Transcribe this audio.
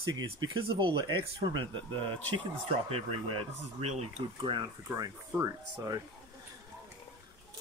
Thing is, because of all the excrement that the chickens drop everywhere, this is really good ground for growing fruit. So.